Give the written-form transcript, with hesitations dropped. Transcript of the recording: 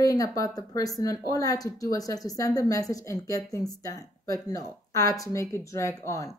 About the person when all I had to do was just to send the message and get things done. But no, I had to make it drag on.